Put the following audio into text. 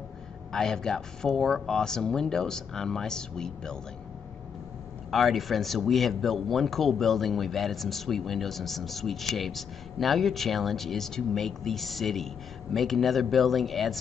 I have got 4 awesome windows on my sweet building. Alrighty friends, so we have built one cool building. We've added some sweet windows and some sweet shapes. Now your challenge is to make the city. Make another building, add